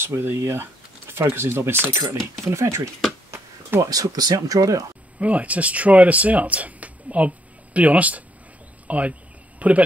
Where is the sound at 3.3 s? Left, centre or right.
Right.